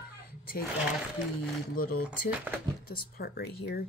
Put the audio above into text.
Take off the little tip, this part right here.